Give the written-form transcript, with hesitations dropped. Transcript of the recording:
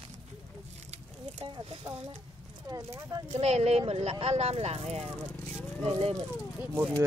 Cái này lên một lạng, 5 lạng này, một này lên một ít. Một người.